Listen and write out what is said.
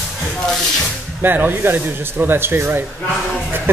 Matt, all you got to do is just throw that straight right.